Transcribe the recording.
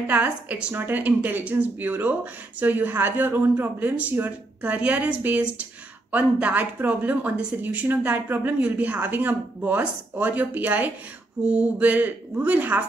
Task. It's not an intelligence bureau. So you have your own problems. Your career is based on that problem, on the solution of that problem. You'll be having a boss or your PI who will have